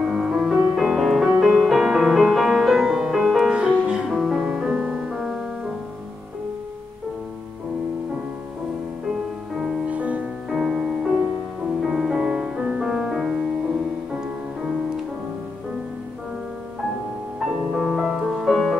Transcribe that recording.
(no speech)